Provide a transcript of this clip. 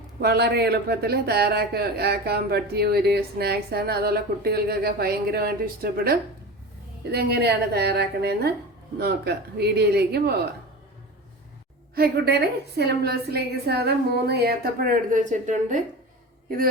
വളരെ എളുപ്പത്തിൽ തയ്യാറാക്കാൻ പറ്റിയ ഒരു സ്നാക്സാണ്. അതുപോലെ കുട്ടികൾക്കൊക്കെ ഭയങ്കരമായിട്ട് ഇഷ്ടപ്പെടും. ഇതെങ്ങനെയാണ് തയ്യാറാക്കണതെന്ന് നോക്കാം. വീഡിയോയിലേക്ക് പോവാം. ഹായ് കൂട്ടുകാരെ, സെലം ബ്ലോസിലേക്ക് സ്വാഗതം. 3 ഏത്തപ്പഴം എടുത്ത് വെച്ചിട്ടുണ്ട്. ഇത്.